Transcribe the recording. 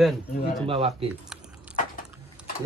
Ini Jumat Wage.